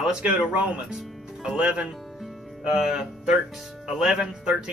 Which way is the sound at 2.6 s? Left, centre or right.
Centre.